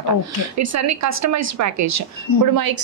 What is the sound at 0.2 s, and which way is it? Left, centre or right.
Speech, right.